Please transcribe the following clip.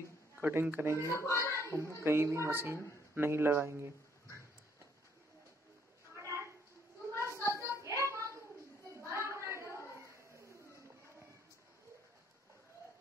Cutting करेंगे, हम कहीं भी मशीन नहीं लगाएंगे।